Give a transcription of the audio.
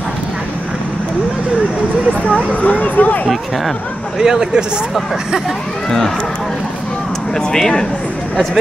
You can. Oh yeah, like there's a star. Yeah. That's Venus. That's